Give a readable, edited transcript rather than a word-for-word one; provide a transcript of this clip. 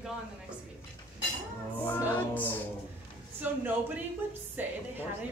Gone the next week. What? So nobody would say they had any.